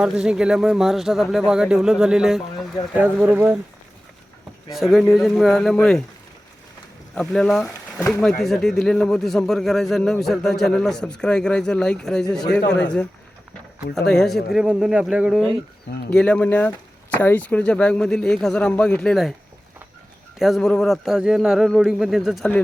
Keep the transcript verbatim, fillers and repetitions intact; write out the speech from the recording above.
मार्गदर्शन केल्यामुळे महाराष्ट्रात आपल्या बागा डेव्हलप झालेल्या आहेत. त्याचबरोबर सगळे नियोजन मिळाल्यामुळे आपल्याला अधिक माहितीसाठी दिलेल्या नंबरवरती संपर्क करायचा. न विसरता चॅनलला सबस्क्राईब करायचं, लाईक करायचं, शेअर करायचं. आता ह्या शेतकरी बंधूंनी आपल्याकडून गेल्या महिन्यात चाळीस किलोच्या बॅगमधील एक हजार आंबा घेतलेला आहे. त्याचबरोबर आत्ता जे नारळ लोडिंग पण त्यांचं चाललेलं.